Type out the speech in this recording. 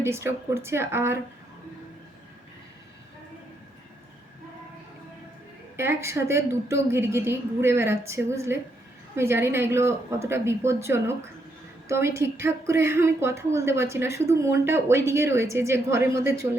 Disturb করছে। আর একসাথে দুটো গিরগিটি ঘুরে বেড়াচ্ছে, বুঝলে। আমি জানি না এগুলো কতটা বিপজ্জনক। তো আমি ঠিকঠাক করে আমি কথা বলতে পারছি না, শুধু মনটা ওই দিকে রয়েছে যে ঘরের মধ্যে চলে।